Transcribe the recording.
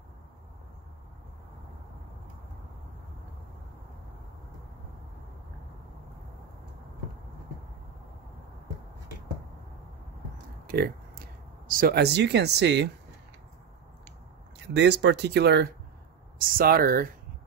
Okay, so as you can see, this particular solder